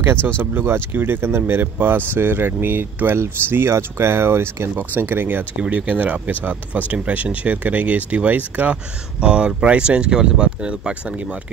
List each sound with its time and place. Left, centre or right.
0.0 s speech: right
5.6 s speech: right